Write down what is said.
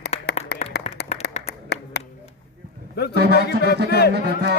10 रुपए की।